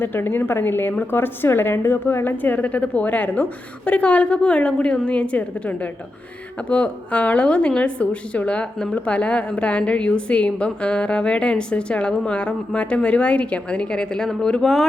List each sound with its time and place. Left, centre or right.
0.0 s a woman's voice: left; by 14.8 s centre